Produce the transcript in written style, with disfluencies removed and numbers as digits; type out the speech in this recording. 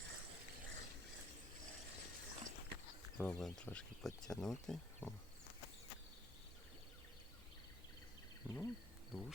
Пробуємо трошки підтягнути. О. Ну, двушка.